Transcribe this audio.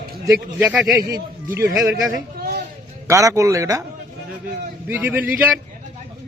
দেখা চাইছি বিডিও সাহেবের কাছে। কারা করলে এটা? বিজেপির লিডার।